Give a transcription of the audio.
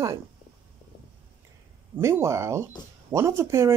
Meanwhile, one of the parents.